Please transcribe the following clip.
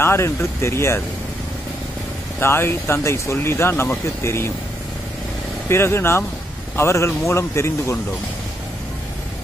யார் என்று தெரியாது. தாய் தந்தை சொல்லிதான் நமக்கு தெரியும். பிறகு நாம் அவர்கள் மூலம் தெரிந்து கொண்டோம்.